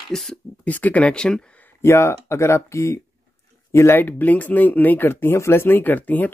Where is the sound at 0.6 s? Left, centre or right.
Centre.